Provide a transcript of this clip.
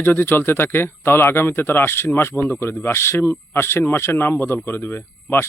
যদি চলতে থাকে তাহলে আগামীতে তারা আশ্বিন মাস বন্ধ করে দেবে, আশ্বিন মাসের নাম বদল করে দেবে বা।